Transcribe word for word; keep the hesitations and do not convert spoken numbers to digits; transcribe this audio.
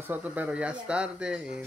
Nosotros, pero ya es tarde y